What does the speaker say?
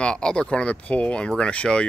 The other corner of the pool, and we're going to show you.